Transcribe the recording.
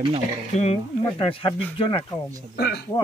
Chwng mata 26 jona kao omo.